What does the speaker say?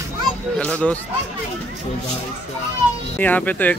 Hello दोस्त, यहाँ पे तो एक।